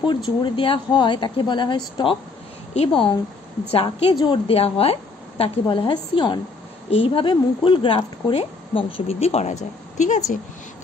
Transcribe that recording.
জোর দেওয়া হয় তাকে বলা হয় স্টক, এবং যাকে জোর দেওয়া হয় তাকে বলা হয় সিয়ন। এইভাবে মুকুল গ্রাফট করে বংশবৃদ্ধি করা যায়, ঠিক আছে।